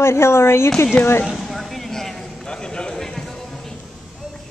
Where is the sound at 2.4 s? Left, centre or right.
Centre.